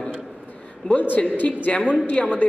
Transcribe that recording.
বলছেন ঠিক যেমনটি আমাদের।